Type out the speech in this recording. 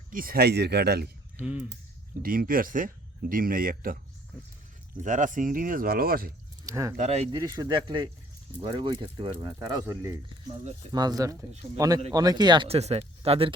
কি সাইজের কাটালি, ডিম পেয়ারছে, ডিম নাই একটা। যারা চিংড়ি মাছ ভালোবাসে তারা এই দৃশ্য দেখলে ঘরে বই থাকতে পারবে না, তারাও চললে মাছ ধরতে। অনেকেই আসতেছে, তাদের।